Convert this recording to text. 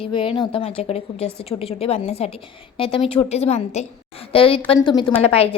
वेळ नव्हता माझ्याकडे खूप जास्त छोटे छोटे बांधण्यासाठी, नाही तर मी छोटेच बांधते. तरी पण तुम्ही तुम्हाला पाहिजे.